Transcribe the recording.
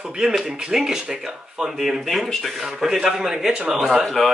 Probieren mit dem Klinkestecker von dem Ding. Klinkestecker, okay. Okay, darf ich mal den Gadget mal ausleihen? Na klar,